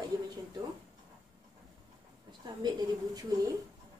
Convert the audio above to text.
Je macam tu. Lepas tu ambil dari bucu ni.